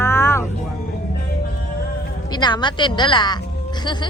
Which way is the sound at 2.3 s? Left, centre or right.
Centre.